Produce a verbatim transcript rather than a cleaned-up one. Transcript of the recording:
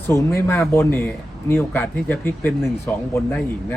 ศูนย์ไม่มาบนนี่มีโอกาสที่จะพลิกเป็นหนึ่งสองบนได้อีกนะ